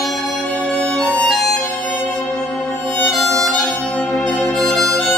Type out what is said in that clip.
(no speech)